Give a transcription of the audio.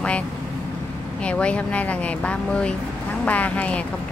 An. Ngày quay hôm nay là ngày 30 tháng 3.